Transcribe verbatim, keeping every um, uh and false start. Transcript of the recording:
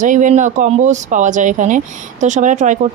যায়, ইভেন কম্বোস পাওয়া যায় এখানে। তো সবাই ট্রাই করতে।